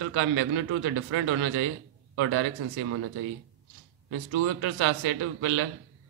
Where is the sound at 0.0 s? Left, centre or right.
Right.